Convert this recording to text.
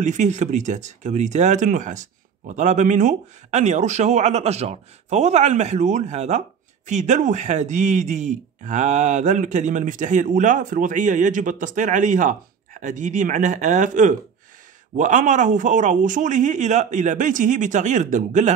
اللي فيه الكبريتات، كبريتات النحاس، وطلب منه أن يرشه على الأشجار. فوضع المحلول هذا في دلو حديدي. هذا الكلمة المفتاحية الأولى في الوضعية يجب التسطير عليها، حديدي معناه Fe. وأمره فور وصوله إلى بيته بتغيير الدلو، قال له.